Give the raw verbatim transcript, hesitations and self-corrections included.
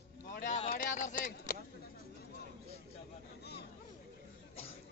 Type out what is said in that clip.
ବଢିଆ ବଢିଆ ଦର୍ଶକ।